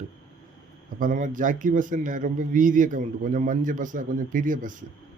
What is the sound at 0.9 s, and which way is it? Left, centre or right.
Speech, right.